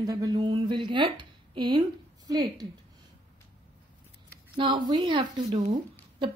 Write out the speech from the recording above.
The balloon will get inflated. Now we have to do the